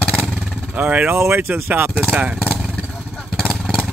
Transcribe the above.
All right, all the way to the top this time.